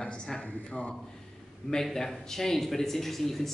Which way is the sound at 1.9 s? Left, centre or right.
Centre.